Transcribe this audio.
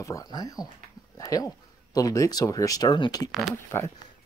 Right now. Hell, little Dick's over here stirring and keeping me occupied.